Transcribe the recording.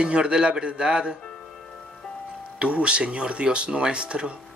Señor de la verdad, tú, Señor Dios nuestro.